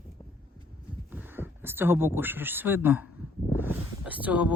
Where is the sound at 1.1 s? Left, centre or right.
Centre.